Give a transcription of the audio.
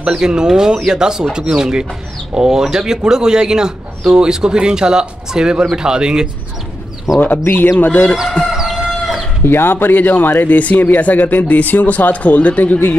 बल्कि 9 या 10 हो चुके होंगे। और जब ये कुड़क हो जाएगी ना तो इसको फिर इंशाल्लाह सेवे पर बिठा देंगे। और अभी ये मदर यहाँ पर, ये जो हमारे देसी हैं भी ऐसा करते हैं, देसियों को साथ खोल देते हैं क्योंकि।